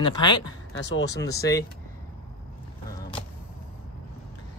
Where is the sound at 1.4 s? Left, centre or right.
Centre.